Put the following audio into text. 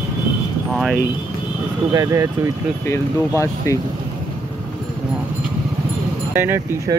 भाई इसको कहते हैं चैत्र सेल 2-5 सेल। हाँ, टी शर्ट।